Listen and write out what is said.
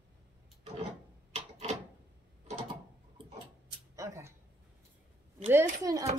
Okay. This one I'm